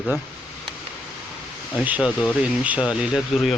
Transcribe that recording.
Da aşağı doğru inmiş haliyle duruyor.